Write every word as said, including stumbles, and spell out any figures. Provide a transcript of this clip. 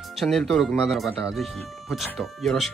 チャンネル登録まだの方はぜひポチッとよろしく。